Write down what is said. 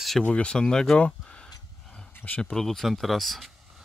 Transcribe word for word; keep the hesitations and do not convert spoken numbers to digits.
Z siewu wiosennego. Właśnie producent teraz.